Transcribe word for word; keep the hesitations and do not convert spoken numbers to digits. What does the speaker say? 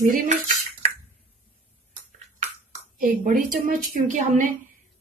मिर्च एक बड़ी चम्मच, क्योंकि हमने।